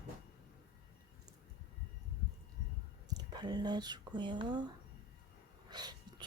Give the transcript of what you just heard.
발라주고요.